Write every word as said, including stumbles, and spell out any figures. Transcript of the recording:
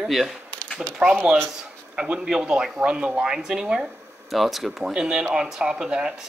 Yeah. But the problem was I wouldn't be able to like run the lines anywhere. Oh, that's a good point. And then on top of that,